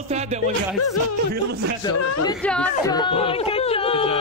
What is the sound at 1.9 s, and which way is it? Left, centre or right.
Speech, left.